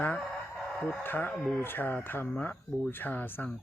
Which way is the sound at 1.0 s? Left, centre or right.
Left.